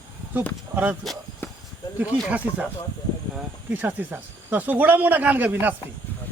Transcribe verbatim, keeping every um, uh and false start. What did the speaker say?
চুপ। আরে তুই কি শাস্তি চাস? কি শাস্তি চাস? তা গোড়া মোড়া গান গাবি, নাচবি।